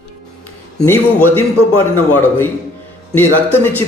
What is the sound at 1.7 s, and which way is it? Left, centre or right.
Speech, left.